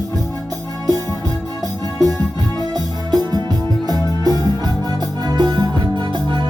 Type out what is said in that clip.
(no speech)